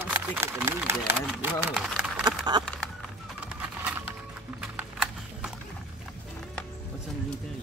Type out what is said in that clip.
Stick it to me, Dad. Whoa. What's underneath there?